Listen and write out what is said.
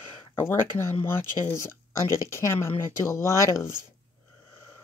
or working on watches under the camera. I'm going to do a lot of